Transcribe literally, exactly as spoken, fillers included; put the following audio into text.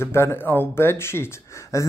A bed, old bed sheet. And